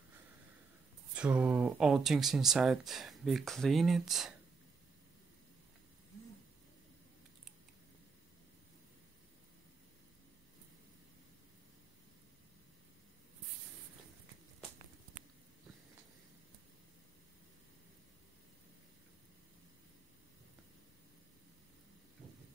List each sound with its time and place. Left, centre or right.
1.1 s speech: centre